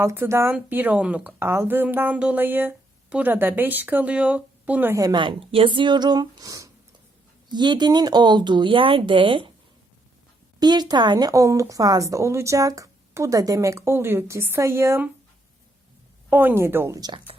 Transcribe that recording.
6'dan bir onluk aldığımdan dolayı burada 5 kalıyor. Bunu hemen yazıyorum. 7'nin olduğu yerde bir tane onluk fazla olacak. Bu da demek oluyor ki sayım 17 olacak.